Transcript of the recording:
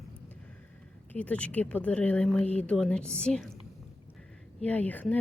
Квіточки подарили моїй донечці. Я їх не